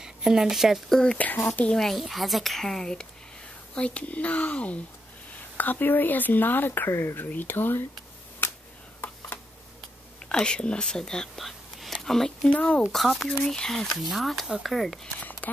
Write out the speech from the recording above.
And then it says, ooh, copyright has occurred. Like, no. Copyright has not occurred, retard. I shouldn't have said that, but I'm like, no, copyright has not occurred.